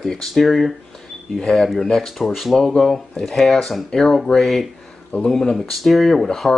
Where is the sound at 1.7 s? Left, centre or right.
Centre.